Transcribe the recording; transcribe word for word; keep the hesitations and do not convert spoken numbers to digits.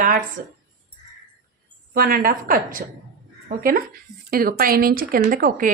Dots one and half ఖర్చు, ఓకేనా? ఇదిగో పైనుంచి కిందకి ఒకే.